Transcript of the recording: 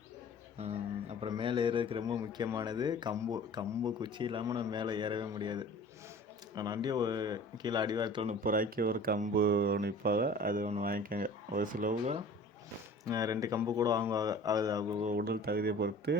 அப்புறம் மேலே ஏறுறதுக்கு ரொம்ப முக்கியமானது கம்பு. கம்பு குச்சி இல்லாமல் நம்ம மேலே ஏறவே முடியாது. அதனாண்டி ஒரு கீழே அடிவாரத்தில் 30 ரூபாய்க்கு ஒரு கம்பு ஒன்று விற்பாங்க, அது ஒன்று வாங்கிக்கோங்க. ஒரு சிலவங்க ரெண்டு கம்பு கூட வாங்குவாங்க, அது அவங்க உடல் தகுதியை பொறுத்து.